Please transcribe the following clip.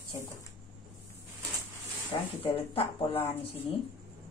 Macam tu. Sekarang kita letak pola ni sini.